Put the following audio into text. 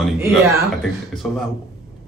Yeah. I think it's about.